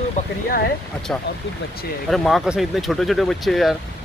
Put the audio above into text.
बकरियां है। और कुछ बच्चे हैं। अरे माँ कसम, इतने छोटे छोटे बच्चे हैं यार।